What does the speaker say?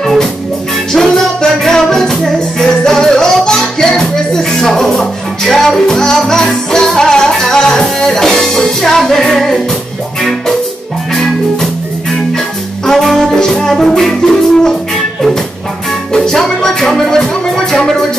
True love that now exists is the love I can't resist. So jam by my side, we're jamming. I wanna jam with you. We're jamming, we're jamming, we're jamming, we're jamming, we're jamming.